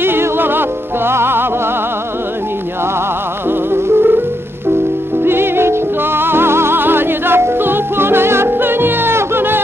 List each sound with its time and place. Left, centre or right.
0.0 s music: right
3.4 s music: right
5.2 s music: right